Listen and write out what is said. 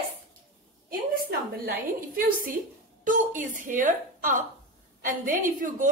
In this number line, if you see, 2 is here up, and then if you go